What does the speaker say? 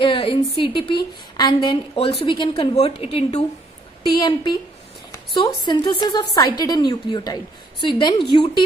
in CTP, and then also we can convert it into TMP. So synthesis of cytidine nucleotide. So then UTP.